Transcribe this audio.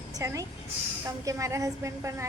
ઈચ્છા નહીં, કેમ કે મારા હસબન્ડ પણ.